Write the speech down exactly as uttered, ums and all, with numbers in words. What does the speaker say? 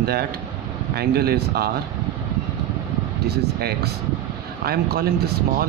That angle is R, this is X. I am calling the small